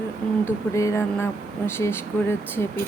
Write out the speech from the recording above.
দুপুরে রান্না শেষ করেছে।